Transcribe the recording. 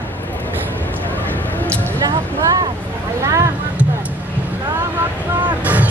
Allahu Akbar. Allahu Akbar. Allahu Akbar.